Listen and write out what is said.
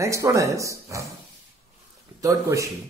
Next one is third question.